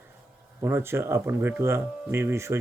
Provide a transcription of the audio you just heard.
पुनश्च आपण भेटूया. मी विश्व.